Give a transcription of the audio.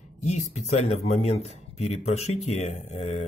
И специально в момент перепрошития